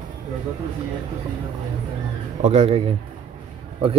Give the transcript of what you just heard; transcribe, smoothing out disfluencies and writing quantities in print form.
Los otros sí, estos sí los voy a hacer. Ok. Ok.